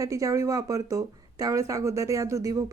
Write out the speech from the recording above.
ज्यावेळी वापरतो त्यावेळेस अगोदर या दुधी भोपळा.